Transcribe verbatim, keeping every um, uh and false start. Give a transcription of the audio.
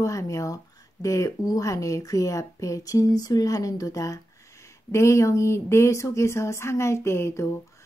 하며 내 우환을 그의 앞에 진술하는도다. 내 영이 내 속에서 상할 때에도.